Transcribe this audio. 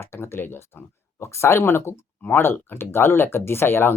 స్పష్టంగా తెలియజేస్తాను. ఒకసారి మనకు మోడల్ అంటే గాలుల యొక్క దిశ ఎలా.